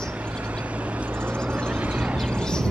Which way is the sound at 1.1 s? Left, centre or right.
Right.